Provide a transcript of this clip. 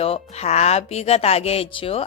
హ్యాపీగా తాగేయచ్చు.